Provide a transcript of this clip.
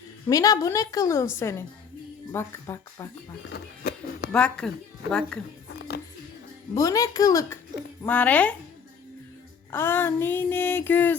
Mina, bu ne kılığın senin? Bak bak bak bak. Bakın bakın. Bu ne kılık? Mare? Aa, nine göz.